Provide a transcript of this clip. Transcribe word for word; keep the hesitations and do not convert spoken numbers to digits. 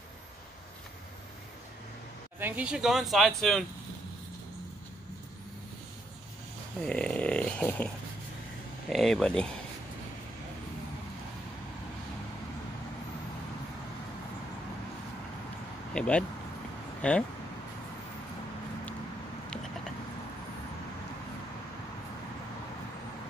I think he should go inside soon. Hey, hey, buddy. Hey, bud. Huh?